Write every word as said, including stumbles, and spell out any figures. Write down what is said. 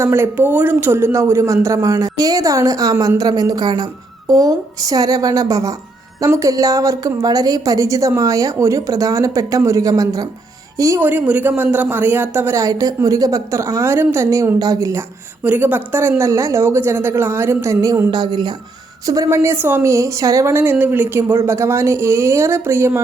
നമ്മൾ എപ്പോഴും ചൊല്ലുന്ന ഒരു മന്ത്രമാണ്. ഏതാണ് ആ മന്ത്രം എന്ന് കാണാം. ഓം ശരവണ ഭവ. നമുക്കെല്ലാവർക്കും വളരെ പരിചിതമായ ഒരു പ്രധാനപ്പെട്ട മുരുകമന്ത്രം. ഈ ഒരു മുരുകമന്ത്രം അറിയാത്തവരായിട്ട് മുരുകഭക്തർ ആരും തന്നെ ഉണ്ടാകില്ല. മുരുകഭക്തർ എന്നല്ല, ലോക ജനതകൾ ആരും തന്നെ ഉണ്ടാകില്ല. സുബ്രഹ്മണ്യ സ്വാമിയെ ശരവണൻ എന്ന് വിളിക്കുമ്പോൾ ഭഗവാന് ഏറെ പ്രിയമാണ്.